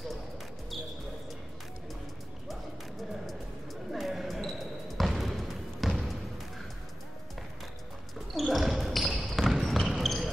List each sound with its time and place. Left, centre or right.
3.0 s music: centre
3.9 s basketball bounce: centre
8.4 s basketball bounce: centre